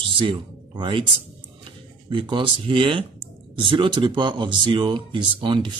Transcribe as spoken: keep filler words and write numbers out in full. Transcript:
zero, right? Because here zero to the power of zero is undefined.